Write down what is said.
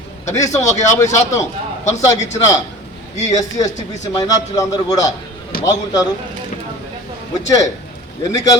కనీసం ఒక 50% కొనసాగించిన ఈ SC, ST, BC మైనార్టీలు అందరూ కూడా బాగుంటారు. వచ్చే ఎన్నికలు.